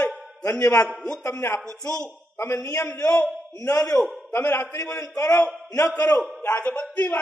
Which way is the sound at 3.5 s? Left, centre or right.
Left.